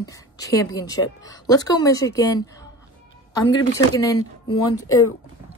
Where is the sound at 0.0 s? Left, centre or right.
Centre.